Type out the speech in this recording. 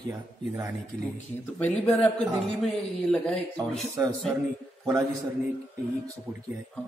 किया इधर आने के लिए। ओके, तो पहली बार आपका दिल्ली में ये लगा है और सर ने, पोलाजी सर ने ही सपोर्ट किया है।